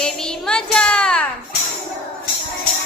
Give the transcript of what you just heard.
કેવી મજા.